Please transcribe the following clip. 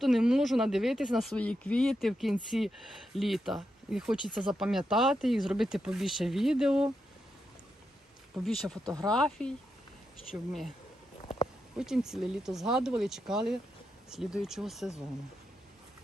Не можу надивитись на свої квіти в кінці літа. І хочеться запам'ятати їх, зробити побільше відео, побільше фотографій, щоб ми потім ціле літо згадували і чекали слідуючого сезону.